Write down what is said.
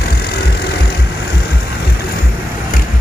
(no speech)